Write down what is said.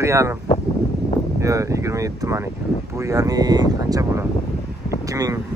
1,5 yo 27 man ekan. Bu ya'ni qancha bo'ladi? 2000.